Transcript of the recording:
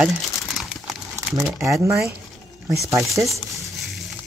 I'm going to add my spices.